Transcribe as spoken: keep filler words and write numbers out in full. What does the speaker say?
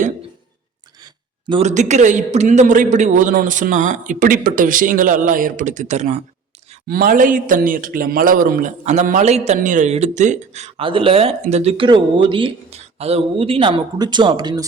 இந்த ஒரு திக்கரை இப்படி இந்த முறைப்படி ஓதணும்னு சொன்னால் இப்படிப்பட்ட விஷயங்களை அல்லாஹ் ஏற்படுத்தி தர்றான். மழை தண்ணீர் இருக்குல்ல, மழை வரும்ல, அந்த மழை தண்ணீரை எடுத்து அதில் இந்த திக்கரை ஓதி அதை ஊதி நாம் குடித்தோம் அப்படின்னு.